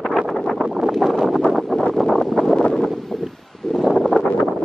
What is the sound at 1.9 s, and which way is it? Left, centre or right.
Wind noise, centre.